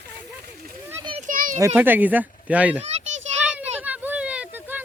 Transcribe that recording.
अय, फटाकी जा ते आईला.